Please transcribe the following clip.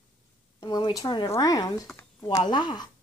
And when we turn it around, voila!